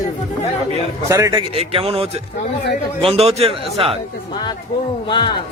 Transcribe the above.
Sir, এটা কেমন হচ্ছে? গন্ধ হচ্ছে স্যার?